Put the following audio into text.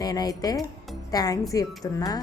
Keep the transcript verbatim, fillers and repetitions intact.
నేనైతే thanks చెప్తున్నా.